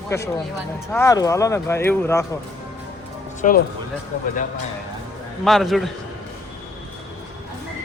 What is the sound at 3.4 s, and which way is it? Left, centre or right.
Speech, left.